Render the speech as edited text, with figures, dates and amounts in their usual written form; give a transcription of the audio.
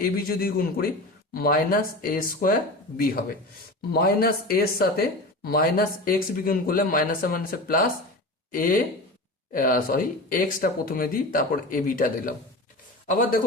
B যদি গুণ করি, মাইনাস এ স্কোয়ার বি হবে। মাইনাস এর সাথে minus x B গুণ করলে মাইনাসে মাইনাসে প্লাস এ, সরি, এক্সটা প্রথমে দিই, তারপর এ বিটা দিলাম। আবার দেখো।